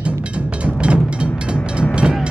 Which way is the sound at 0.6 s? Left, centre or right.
Centre.